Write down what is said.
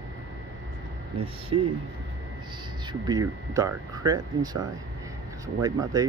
Let's see. Should be dark red inside. Because white Maday